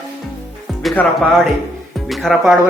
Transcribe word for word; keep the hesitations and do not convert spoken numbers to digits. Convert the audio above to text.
विखारा पहाड आहे. विखारा पहाडवर.